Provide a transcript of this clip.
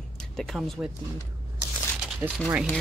That comes with this one right here.